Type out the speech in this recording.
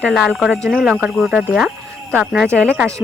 লাল করার জন্যই লঙ্কার গুঁড়োটা দেওয়া। তো আপনারা চাইলে কাশ্মীরি।